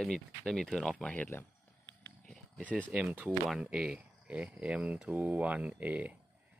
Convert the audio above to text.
Let me turn off my headlamp. Okay. This is M21A. Okay, M21A.